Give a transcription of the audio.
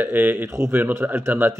Et trouver une autre alternative.